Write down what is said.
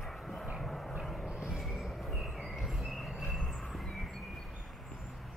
(no speech)